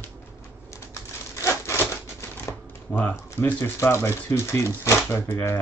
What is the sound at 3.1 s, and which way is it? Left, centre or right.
Speech, left.